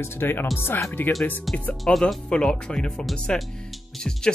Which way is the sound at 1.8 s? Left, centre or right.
Centre.